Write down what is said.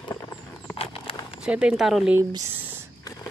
So, ito yung taro leaves.